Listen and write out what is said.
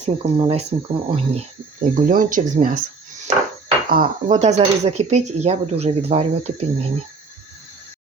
Малесенькому огні. Цей бульончик з м'ясом. А вода зараз закипить, і я буду вже відварювати пельмені.